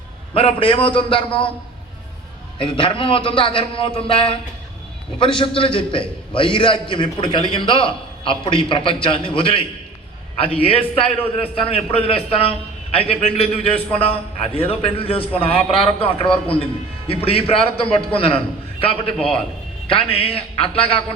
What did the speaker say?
మరి అప్పుడు ఏమవుతుంది ధర్మం? అది ధర్మం అవుతుందా, అధర్మం అవుతుందా? ఉపనిషత్తులే చెప్పాయి, వైరాగ్యం ఎప్పుడు కలిగిందో అప్పుడు ఈ ప్రపంచాన్ని వదిలేయి. అది ఏ స్థాయిలో వదిలేస్తాను, ఎప్పుడు వదిలేస్తాను? అయితే పెండ్లు ఎందుకు చేసుకున్నాం? అదేదో పెండ్లు చేసుకున్నాం, ఆ ప్రారంధం అక్కడి వరకు ఉండింది. ఇప్పుడు ఈ ప్రారంధం పట్టుకుంది నన్ను, కాబట్టి పోవాలి. కానీ అట్లా కాకుండా.